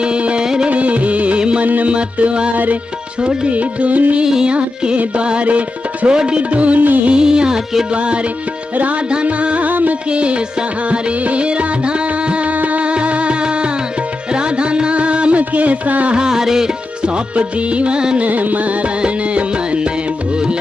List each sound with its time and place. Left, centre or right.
0.0 s music: right
1.9 s music: right
2.5 s music: right
3.2 s music: right
3.5 s music: right
4.2 s music: right
7.1 s music: right
9.7 s music: right
10.1 s music: right
16.2 s music: centre
17.0 s music: right
18.2 s music: right
18.9 s music: right